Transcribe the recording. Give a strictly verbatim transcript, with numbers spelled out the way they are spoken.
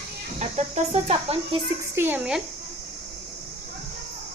आता तसंच आपण हे sixty M L.